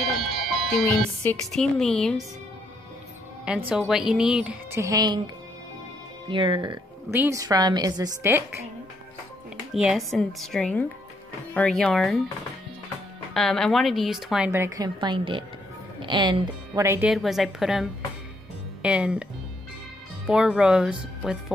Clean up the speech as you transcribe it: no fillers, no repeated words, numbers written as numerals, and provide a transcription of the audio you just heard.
Doing 16 leaves, and so what you need to hang your leaves from is a stick, yes, and string or yarn. I wanted to use twine, but I couldn't find it. And what I did was I put them in 4 rows with 4.